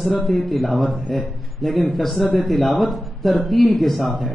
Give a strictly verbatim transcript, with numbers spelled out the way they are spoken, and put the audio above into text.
कसरत तिलावत है, लेकिन कसरत तिलावत तरतील के साथ है।